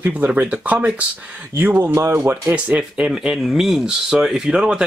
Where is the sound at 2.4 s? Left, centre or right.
Right.